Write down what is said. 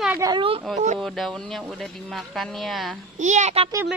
Ada lumpur. Oh, tuh daunnya udah dimakan ya. Iya, tapi